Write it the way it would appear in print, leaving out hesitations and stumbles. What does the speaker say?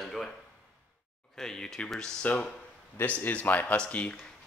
Enjoy. Okay, YouTubers, so this is my Huskee.